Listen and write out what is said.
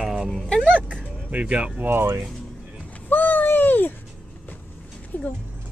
And look! We've got Wally. Wally! Here you go.